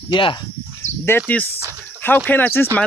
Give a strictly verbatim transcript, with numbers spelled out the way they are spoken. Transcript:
Yeah, that is how can I change my.